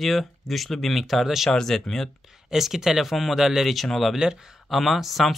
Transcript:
Güçlü bir miktarda şarj etmiyor. Eski telefon modelleri için olabilir ama Samsung